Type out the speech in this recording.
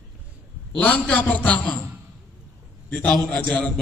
Langkah pertama di tahun ajaran.